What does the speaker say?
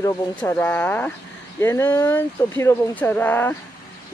비로봉철화. 얘는 또 비로봉철화.